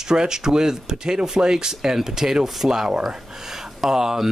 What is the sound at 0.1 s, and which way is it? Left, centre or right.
Speech, centre.